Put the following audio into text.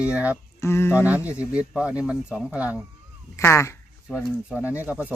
นะครับ ต่อน้ำ20 ลิตรเพราะอันนี้มันสองพลัง ค่ะ ส่วนอันนี้ก็ผสม